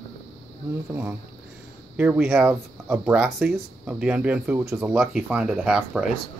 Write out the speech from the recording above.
Move along. Here we have a Brassies of Dien Bien Phu, which is a lucky find at a half price.